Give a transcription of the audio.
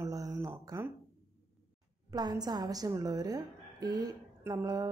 ഉള്ളതെന്ന് നോക്കാം. പ്ലാന്റ്സ് ആവശ്യമുള്ളവർ ഈ നമ്മൾ